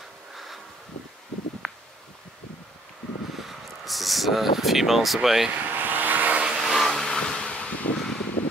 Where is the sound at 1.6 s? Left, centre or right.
Right.